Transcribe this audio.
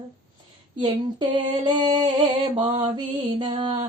ಎಂಟೆಲೆ ಮಾವಿನ.